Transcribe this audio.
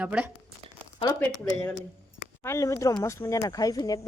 આપણે. હાલો, પેટ પૂજા કરી. ફાઇનલી મિત્રો, મસ્ત મજાના ખાઈ પીને.